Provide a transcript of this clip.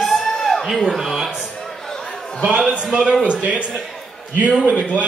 You were not. Violet's mother was dancing. You in the glass.